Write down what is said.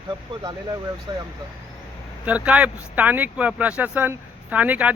ठप्प झालेला व्यवसाय आमचा. तर काय स्थानिक प्रशासन, स्थानिक